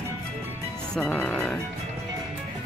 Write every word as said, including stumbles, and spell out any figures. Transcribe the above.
So.